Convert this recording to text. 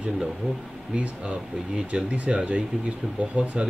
ना हो। प्लीज़ आप ये जल्दी से आ जाइए क्योंकि इसमें बहुत सारे।